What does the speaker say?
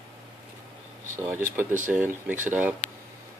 So I just put this in, mix it up.